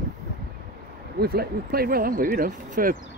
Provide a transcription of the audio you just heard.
We've played well, haven't we? You know, for